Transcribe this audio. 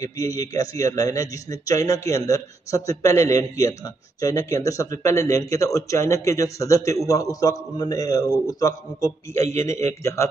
कि PIA एक ऐसी एयरलाइन है जिसने चाइना के अंदर सबसे पहले लैंड किया था, चाइना के अंदर सबसे पहले लैंड किया था। और चाइना के जो सदर थे उस वक्त उनको PIA ने एक जहाज़।